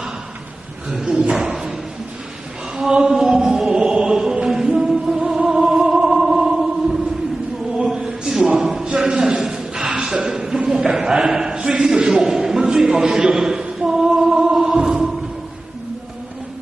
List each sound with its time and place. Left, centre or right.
0.9 s speech: centre
1.3 s thump: centre
2.8 s chant: centre
7.8 s a sound: centre